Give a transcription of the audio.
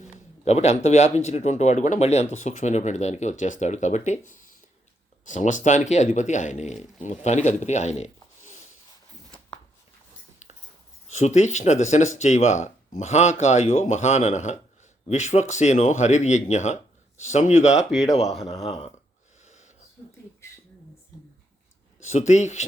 కాబట్టి అంత వ్యాపించినటువంటి వాడు కూడా మళ్ళీ అంత సూక్ష్మమైనటువంటి దానికి వచ్చేస్తాడు. కాబట్టి సమస్తానికి అధిపతి ఆయనే, మొత్తానికి అధిపతి ఆయనే. సుతీక్ష్ణ దశనశ్చైవ మహాకాయో మహాననః విశ్వక్సేనో హరిర్యజ్ఞ సంయుగా పీడవాహన. సుతీక్ష్ణ.